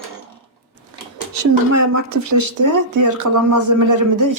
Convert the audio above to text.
Şimdi mayam aktifleşti. Diğer kalan malzemelerimi de